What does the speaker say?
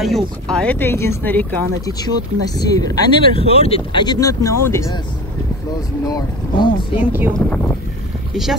Юг, а эта единственная река, она течет на север. I never heard it. I did not know this. Yes, it flows north. Oh, thank you. И сейчас